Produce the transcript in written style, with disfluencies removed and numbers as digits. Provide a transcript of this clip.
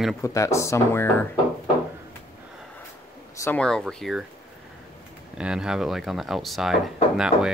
I'm gonna put that somewhere over here and have it like on the outside, and that way.